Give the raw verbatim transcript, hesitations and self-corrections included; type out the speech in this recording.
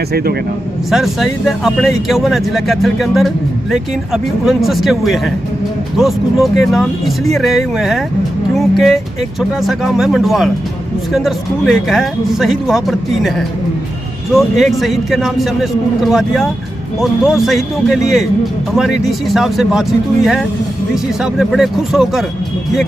शहीदों के नाम? सर, शहीद अपने इक्यावन है जिला कैथल के अंदर, लेकिन अभी उनचास के हुए हैं। दो स्कूलों के नाम इसलिए रहे हुए हैं क्योंकि एक छोटा सा गांव है मंडवाल, उसके अंदर स्कूल एक है, शहीद वहाँ पर तीन है। जो एक शहीद के नाम से हमने स्कूल करवा दिया और दो शहीदों के लिए हमारी डीसी साहब से बातचीत हुई है। डीसी साहब ने बड़े खुश होकर ये।